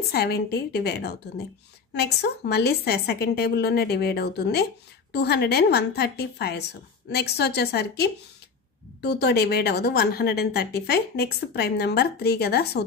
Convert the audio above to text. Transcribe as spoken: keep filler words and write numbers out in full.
Seventy divide అవుతుంది. Next మళ్ళీ second టేబుల్లోనే divide అవుతుంది, two hundred and one thirty five. Next వచ్చేసరికి టూతో డివైడ్ అవ్వదు, one hundred and thirty five. Next prime number three కదా, so.